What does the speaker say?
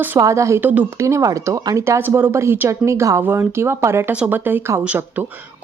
स्वाद आहे तो दुपटीने वाढतो आणि त्याचबरोबर ही चटणी घावण किंवा पराठ्यासोबतही खाऊ शकतो.